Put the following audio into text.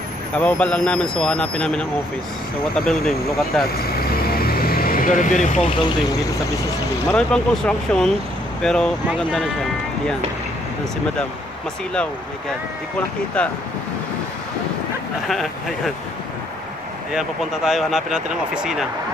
Kabababa lang namin, so hanapin namin ang office. So what a building, look at that. Very beautiful building dito sa Business Bay. Marami pang construction, pero maganda na siya. Ayan. Ayan si Madam. Masilaw, my God. Di ko nakita. Ayan. Ayan, papunta tayo. Hanapin natin ang opisina.